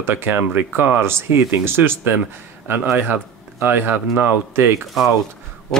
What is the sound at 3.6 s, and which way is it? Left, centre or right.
Speech, right.